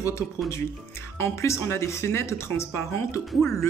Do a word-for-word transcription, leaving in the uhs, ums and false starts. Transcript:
Votre produit. En plus, on a des fenêtres transparentes où le